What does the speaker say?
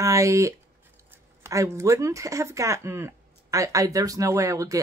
I wouldn't have gotten, there's no way I will get